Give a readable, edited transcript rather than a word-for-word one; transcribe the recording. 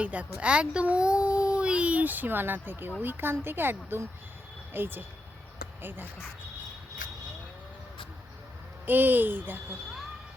এই দেখো একদম ওই সীমানা থেকে, ওইখান থেকে একদম এই যে, এই দেখো, এই দেখো।